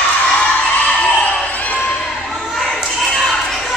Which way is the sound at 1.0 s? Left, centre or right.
Left.